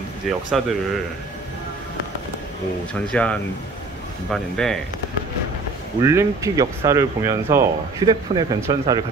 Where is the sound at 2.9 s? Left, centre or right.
Centre.